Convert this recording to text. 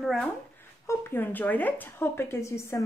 Around. Hope you enjoyed it. Hope it gives you some